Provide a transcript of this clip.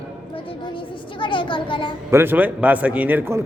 প্রতিধ্বনি সৃষ্টি করে কলকলা। বলেন সবাই, বা সাকিনের কল।